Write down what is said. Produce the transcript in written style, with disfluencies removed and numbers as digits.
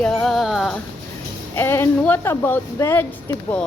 Yeah. And what about vegetable?